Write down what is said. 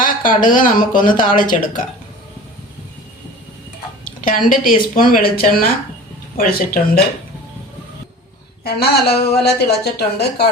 കടുക് നമുക്കൊന്ന് താളിച്ചെടുക്കാം. 2 ടീസ്പൂൺ വെളിച്ചെണ്ണ ഒഴിച്ചിട്ടുണ്ട്. എണ്ണ നല്ലപോലെ തിളച്ചിട്ടുണ്ട്.